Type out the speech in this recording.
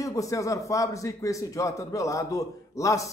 César Fabres, e com esse idiota do meu lado,